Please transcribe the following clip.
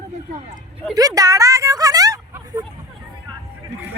তুই দাঁড়া আগে ওখানে।